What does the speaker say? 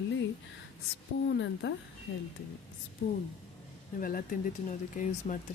Spoon ಅಂತ ಹೇಳ್ತೀವಿ. Spoon ನೀವೆಲ್ಲ ತಿಂಡಿ ತಿನ್ನೋದಕ್ಕೆ ಯೂಸ್ ಮಾಡ್ತೀರ.